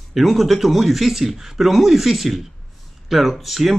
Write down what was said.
En un contexto muy difícil, pero muy difícil. Claro, siempre.